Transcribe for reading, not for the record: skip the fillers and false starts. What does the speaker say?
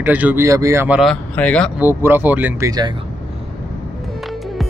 जो भी अभी हमारा रहेगा वो पूरा 4 लेन पे ही जाएगा।